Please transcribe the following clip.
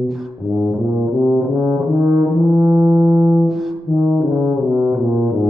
(no speech)